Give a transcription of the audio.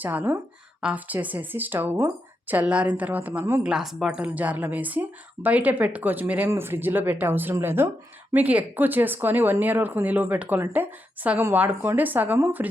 చాలు. ఆఫ్ చేసేసి స్టవ్ చల్లారిన తర్వాత మనము గ్లాస్ బాటిల్ జార్లో వేసి బయటే పెట్టుకోవచ్చు. మీరేం ఫ్రిడ్జ్లో పెట్టే అవసరం లేదు. మీకు ఎక్కువ చేసుకొని 1 ఇయర్ వరకు నిలువ పెట్టుకోవాలంటే సగం వాడుకోండి, సగము ఫ్రిడ్జ్.